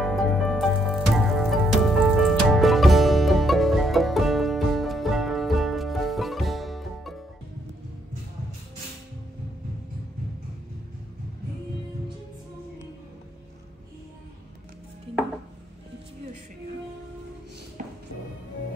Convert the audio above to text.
给你一热水啊。